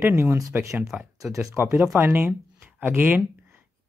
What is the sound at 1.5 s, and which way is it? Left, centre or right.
Speech, right.